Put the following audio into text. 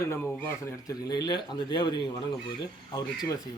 நம்ம உபாசனை எடுத்துக்கிறீங்களா இல்லை அந்த தேவதை நீங்கள் வணங்கும் போது அவர் நிச்சயமாக செய்வார்.